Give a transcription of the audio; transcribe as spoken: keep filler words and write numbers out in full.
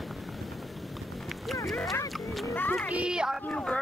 Cookie, I'm.